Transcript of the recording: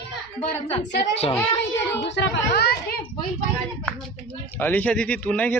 बरं, चाल. चल. दुसरा पाय. बैल पाहिजे. अलिशा दीदी, तू नाही घेत.